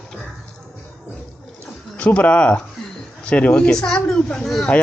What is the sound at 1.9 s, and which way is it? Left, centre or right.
Speech, left.